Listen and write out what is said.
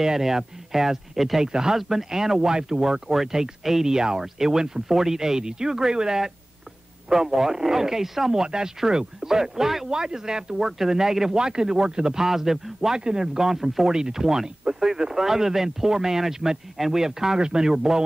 Dad has, it takes a husband and a wife to work, or it takes 80 hours. It went from 40 to 80. Do you agree with that? Somewhat, yes. Okay, somewhat. That's true. So why does it have to work to the negative? Why couldn't it work to the positive? Why couldn't it have gone from 40 to 20? But see, the same... Other than poor management, and we have congressmen who are blowing